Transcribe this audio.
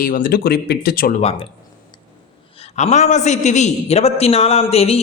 வந்துட்டு குறிப்பிட்டு சொல்லுவாங்க. அமாவாசை திதி 24ஆம் தேதி.